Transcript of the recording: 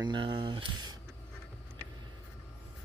Enough.